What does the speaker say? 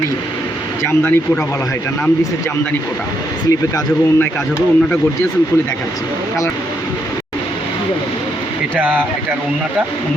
জামদানি কোটা বলা হয়, এটা নাম দিছে জামদানি কোটা। স্লিপে কাজ হবে, অন্যায় কাজ হবে। ওন্নাটা গর্জিয়াস, আমি খুলে দেখাচ্ছি। কালার এটার ওন্নাটা।